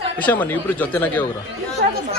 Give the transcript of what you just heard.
ಉಷಾಮ, ನೀವಿಬ್ರು ಜೊತೆನಾಗೆ ಹೋಗ್ರ.